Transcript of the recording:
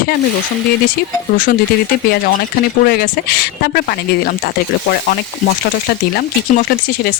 আমি রসুন দিয়ে দিছি। রসুন দিতে দিতে পেঁয়াজ অনেকখানি পুড়ে গেছে, তারপরে পানি দিয়ে দিলাম তাড়াতাড়ি করে। পরে অনেক মশলা টশলা দিলাম, কী কী মশলা দিচ্ছি সেটা।